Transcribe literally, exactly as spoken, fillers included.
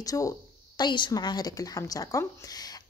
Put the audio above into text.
طيش مع هذاك اللحم تاعكم.